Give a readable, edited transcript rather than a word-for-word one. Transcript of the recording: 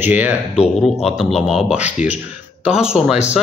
Gələcəyə doğru addımlamağa başlayır. Daha sonra isə